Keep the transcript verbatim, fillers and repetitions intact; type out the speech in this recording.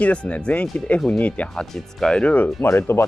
ですね、全域でエフにてんはち使える、まあ、レッドバッ